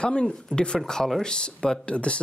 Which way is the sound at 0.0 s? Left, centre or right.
Centre.